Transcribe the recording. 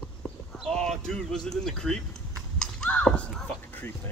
Oh, dude, was it in the creep? It was in the fucking creep, man.